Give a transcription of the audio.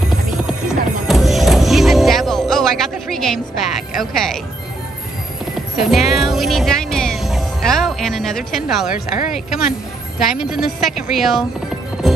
I mean, he's not a monkey. He's a devil. Oh, I got the free games back. Okay. So now we need diamonds. Oh, and another $10. All right, come on. Diamonds in the second reel.